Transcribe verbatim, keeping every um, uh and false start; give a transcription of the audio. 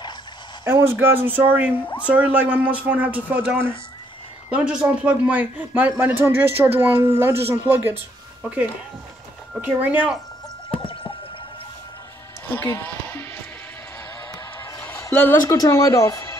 Anyways, guys, I'm sorry. Sorry, like my mom's phone had to fall down. Let me just unplug my, my, my Nintendo D S charger one. Let me just unplug it. Okay. Okay, right now. Okay. Let, let's go turn the light off.